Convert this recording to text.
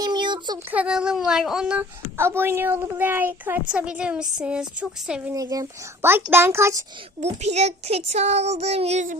Benim YouTube kanalım var. Ona abone olup like atabilir misiniz? Çok sevinirim. Bak ben kaç bu plaketi aldım. 100.